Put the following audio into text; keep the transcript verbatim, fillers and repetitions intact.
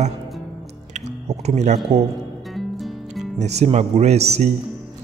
Okutumirako Nesima Grace.